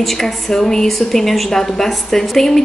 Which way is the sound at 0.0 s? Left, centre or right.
Centre.